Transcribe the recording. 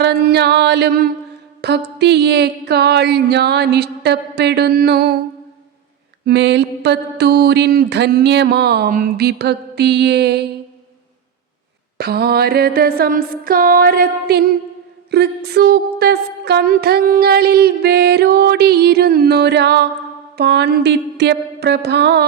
പറഞ്ഞാലും ഭക്തിയേക്കാൾ ഞാൻ ഇഷ്ടപ്പെടുന്നു മേൽപ്പത്തൂരിൻ ധന്യമാം വിഭക്തിയെ. ഭാരത സംസ്കാരത്തിൻ ഋക്സൂക്ത സ്കന്ധങ്ങളിൽ വേരോടിയിരുന്നൊരാ പാണ്ഡിത്യപ്രഭാ.